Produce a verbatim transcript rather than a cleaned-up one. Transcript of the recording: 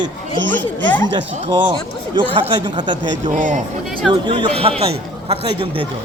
이, 이순자 씨 거, 요 가까이 좀 갖다 대줘. 요, 요, 요 가까이, 가까이 좀 대줘.